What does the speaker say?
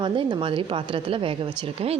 வந்து இந்த மாதிரி பாத்திரத்தில் வேக வச்சுருக்கேன்.